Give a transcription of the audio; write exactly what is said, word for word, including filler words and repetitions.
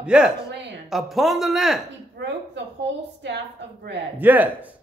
Yes. The land. Upon the land. He broke the whole staff of bread. Yes.